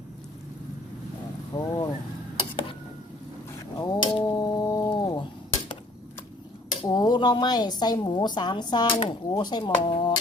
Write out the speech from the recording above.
คน โอ้ อูหน่อไม้ใส่หมูสามชั้น อูใส่หม้อ